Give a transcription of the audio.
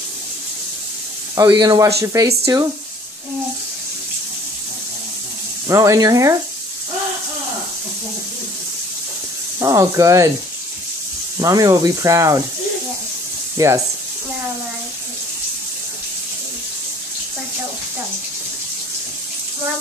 Oh, you're going to wash your face too? Oh, and your hair? Oh, good. Mommy will be proud. Yes. Yes. Mama.